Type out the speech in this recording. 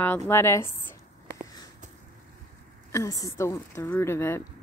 Wild lettuce. And this is the root of it.